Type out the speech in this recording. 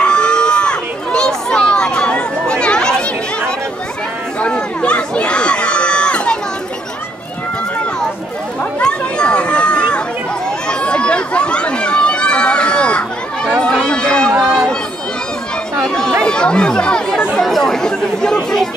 Ek dink sy oefen net. Of wat ook. Nee, kom.